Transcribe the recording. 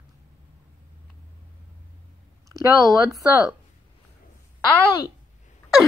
Yo, what's up? Hey!